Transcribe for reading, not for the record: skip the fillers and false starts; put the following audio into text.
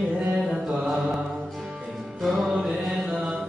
Head above and golden.